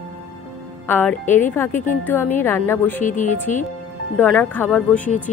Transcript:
আর এরই ফাঁকে কিন্তু আমি রান্না বসিয়ে দিয়েছি, ডনার খাবার বসিয়েছি।